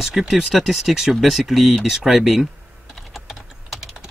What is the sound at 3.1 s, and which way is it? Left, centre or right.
Typing, centre.